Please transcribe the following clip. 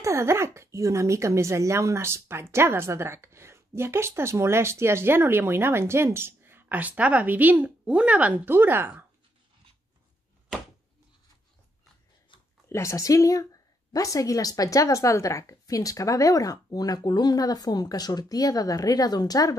De drac i una mica més enllà unes petjades de drac. I aquestes molèsties ja no li amoïnaven gens. Estava vivint una aventura! La Cecília va seguir les petjades del drac fins que va veure una columna de fum que sortia de darrere d'uns arbres.